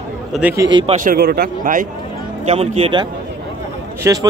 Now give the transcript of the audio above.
তো দেখি এই পাশের গরুটা ভাই কেমন কি এটা শেষ।